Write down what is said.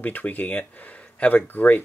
Be tweaking it. Have a great